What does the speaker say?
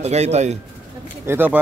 Tagaytay. Ito pa.